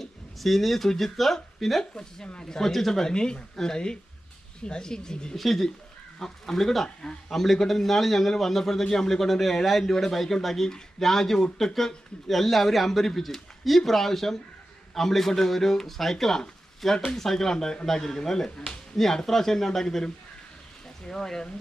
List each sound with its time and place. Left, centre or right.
0.0 s speech: centre
5.3 s speech: centre
7.0 s speech: centre
7.3 s speech: centre